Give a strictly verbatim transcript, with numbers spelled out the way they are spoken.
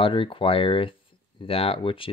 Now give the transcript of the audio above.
requireth that which.